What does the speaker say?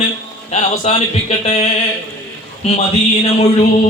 ഞാൻ അവസാനിപ്പിക്കട്ടെ. മദീന മുഴുവൻ.